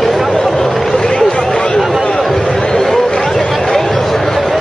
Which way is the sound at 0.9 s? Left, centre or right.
Left.